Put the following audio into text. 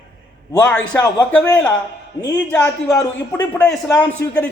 వా ఐషా, ఒకవేళ నీ జాతి వారు ఇప్పుడిప్పుడే ఇస్లాం స్వీకరించి.